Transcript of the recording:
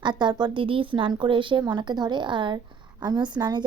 আর তারপর দিদি স্নান করে এসে মনাকে ধরে, আর আমিও স্নানে।